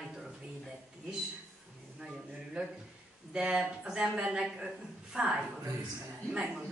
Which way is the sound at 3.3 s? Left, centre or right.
Centre.